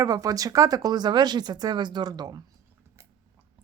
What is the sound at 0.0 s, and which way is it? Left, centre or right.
Speech, right.